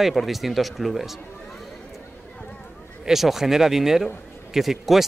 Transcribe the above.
Y por distintos clubes. Eso genera dinero, quiero decir, cuesta.